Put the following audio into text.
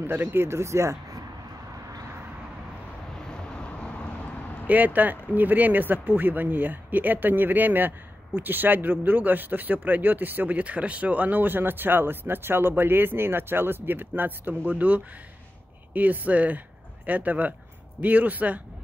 Дорогие друзья. И это не время запугивания, и это не время утешать друг друга, что все пройдет и все будет хорошо. Оно уже началось. Начало болезни началось в 2019 году из этого вируса.